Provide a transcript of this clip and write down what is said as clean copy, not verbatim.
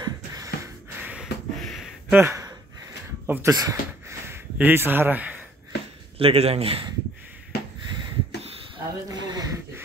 अब तो यही सहारा है, लेके जाएंगे।